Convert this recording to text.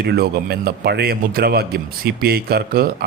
ലോകം എന്ന പഴയ മുദ്രാവാക്യം CPIക്കാർക്ക്.